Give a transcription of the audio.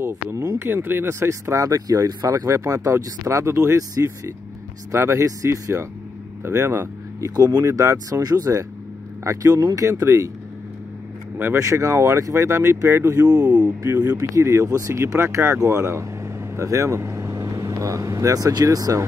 Eu nunca entrei nessa estrada aqui, ó. Ele fala que vai para uma tal de Estrada do Recife. Estrada Recife, ó. Tá vendo, ó? E Comunidade São José. Aqui eu nunca entrei. Mas vai chegar uma hora que vai dar meio perto do Rio Piquiri. Eu vou seguir pra cá agora, ó. Tá vendo? Ó, nessa direção.